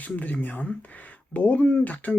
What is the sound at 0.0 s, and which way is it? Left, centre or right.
Speech, left.